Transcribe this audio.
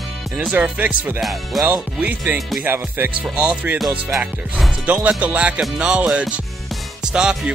And is there a fix for that? Well, we think we have a fix for all three of those factors. So don't let the lack of knowledge stop you.